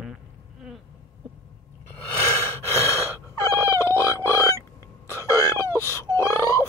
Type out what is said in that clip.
I look like Taylor Swift.